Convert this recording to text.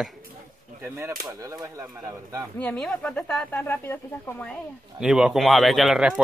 Que mira, pues yo le voy a decir la mera verdad. Ni a mí me contestaba tan rápido quizás como a ella. Y vos cómo sabés que le